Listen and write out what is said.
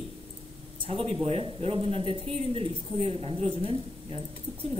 작업이 뭐예요? 여러분한테 Tailwind를 익숙하게 만들어주는 이런 특훈.